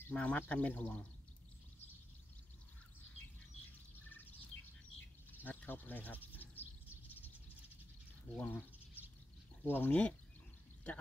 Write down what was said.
มามัดทำเป็นห่วง มัดเข้าไปเลยครับ ห่วงนี้ จะ